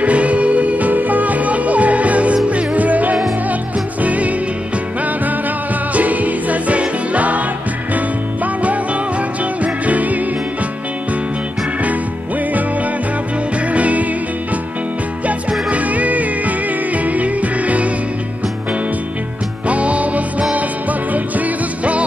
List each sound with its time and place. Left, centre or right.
0.0 s music: right
5.9 s music: right
8.6 s music: right
13.7 s music: right
15.7 s music: right
19.7 s music: right